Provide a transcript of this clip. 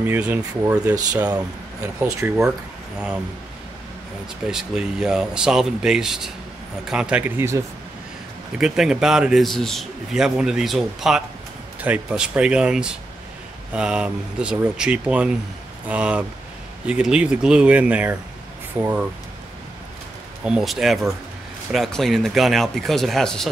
I'm using for this upholstery work. It's basically a solvent-based contact adhesive. The good thing about it is if you have one of these old pot type spray guns, this is a real cheap one, you could leave the glue in there for almost ever without cleaning the gun out because it has